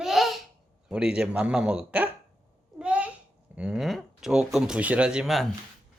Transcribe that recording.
네. 우리 이제 맘마 먹을까? 네. 응? 조금 부실하지만.